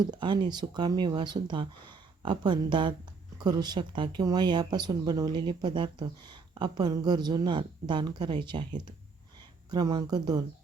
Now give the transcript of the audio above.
आणि सुकामेवासुद्धा आपण दान करू शकता किंवा यापासून बनवलेले पदार्थ आपण गरजूंना दान करायचे आहेत. क्रमांक 2.